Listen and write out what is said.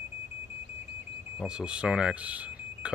Also Sonax.